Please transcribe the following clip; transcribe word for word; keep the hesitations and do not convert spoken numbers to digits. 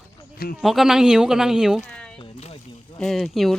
อ๋อกำลังหิวกำลังหิว เขินด้วยหิวด้วย เออหิว